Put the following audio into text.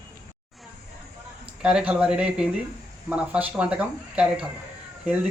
Carrot halwa ready అయిపోయింది. మన first వంటకం క్యారెట్ హల్వా. హెల్దీ.